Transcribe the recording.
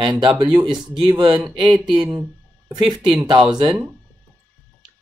And W is given 15,000.